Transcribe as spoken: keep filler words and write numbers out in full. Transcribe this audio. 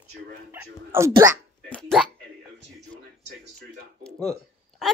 Duran Duran. Oh, blah, blah. Ellie, over to you. Do you want to take us through that ball? Look.